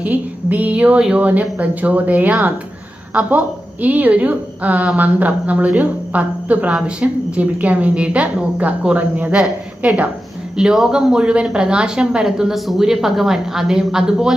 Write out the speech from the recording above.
ധിയോ യോന പ്രചോദയാത്. അപ്പോൾ ഈ ഒരു മന്ത്രം നമ്മളൊരു 10 പ്രാവശ്യം ജപിക്കാൻ വേണ്ടിയിട്ട് നോക്കുക, കുറഞ്ഞത് കേട്ടോ. ലോകം മുഴുവൻ പ്രകാശം പരത്തുന്ന സൂര്യഭഗവാൻ അതുപോലെ.